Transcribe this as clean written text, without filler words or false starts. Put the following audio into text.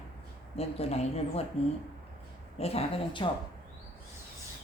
เน้นตัวไหนในงวดนี้ ยายถาก็ยังชอบ